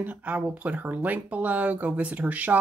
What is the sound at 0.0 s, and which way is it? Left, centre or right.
Speech, right.